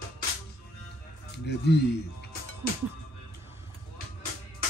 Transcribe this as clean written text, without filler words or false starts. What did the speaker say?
لذيذ.